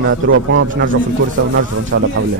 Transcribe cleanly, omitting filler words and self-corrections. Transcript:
3 points باش نرجعوا في ال course ونرجعوا ان شاء الله بحول الله.